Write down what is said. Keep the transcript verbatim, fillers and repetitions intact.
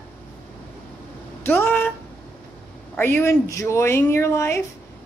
Duh! Are you enjoying your life?